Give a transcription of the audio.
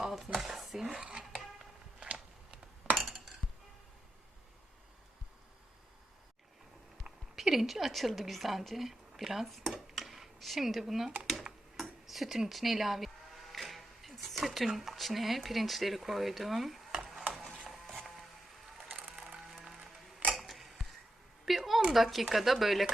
Altını kısayım. Pirinç açıldı güzelce biraz. Şimdi bunu sütün içine ilave. Sütün içine pirinçleri koydum. Bir 10 dakikada böyle.